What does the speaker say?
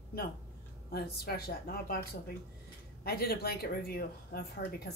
No, scratch that, not a box opening. I did a blanket review of her because